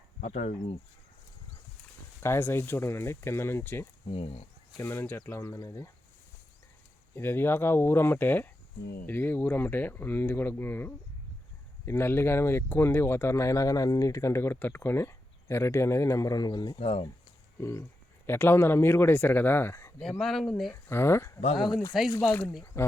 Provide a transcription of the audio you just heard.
అట్లా. కాయ సైజ్ చూడండి, కింద నుంచి ఎట్లా ఉందనేది. ఇది అది కాక ఊరమ్మటే, ఇది ఊరమ్మటే ఉంది కూడా. ఈ నల్లి కానీ ఎక్కువ ఉంది వాతావరణం అయినా కానీ అన్నిటికంటే కూడా తట్టుకొని వెరైటీ అనేది నెంబర్ 1 ఉంది. ఎట్లా ఉందన్న? మీరు కూడా వేసారు కదా? బ్రహ్మాండంగా ఉంది. ఆ? బాగుంది, సైజు బాగుంది.